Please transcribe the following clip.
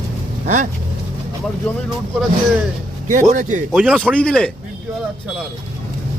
হ্যাঁ, আমার জমি লুট করেছে। কে করেছে? ওই জন্য সরিয়ে দিলে। পিন্টিওয়ালা চালার।